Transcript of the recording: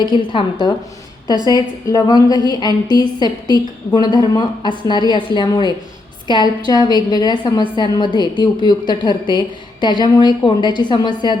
देखील थांबतं. तसेच लवंग ही अँटीसेप्टिक गुणधर्म असणारी असल्यामुळे स्कॅल्पच्या वेगवेगळ्या समस्यांमध्ये ती उपयुक्त ठरते. त्याच्यामुळे कोंड्याची समस्या.